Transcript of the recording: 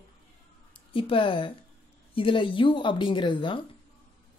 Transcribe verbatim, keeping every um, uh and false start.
இப்போ இதில் யூ அப்படிங்கிறது தான்.